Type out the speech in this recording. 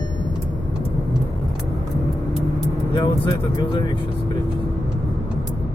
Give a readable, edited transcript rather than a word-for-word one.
Я вот за этот грузовик сейчас спрячусь.